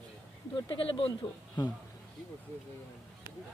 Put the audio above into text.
ধরতে গেলে বন্ধু। হুম।